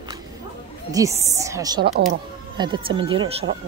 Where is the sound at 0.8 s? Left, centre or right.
Centre.